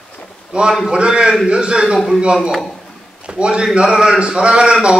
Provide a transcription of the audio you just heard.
또한 고령의 연세에도 불구하고 오직 나라를 사랑하는 마음.